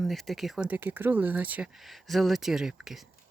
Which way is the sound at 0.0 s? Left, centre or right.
Centre.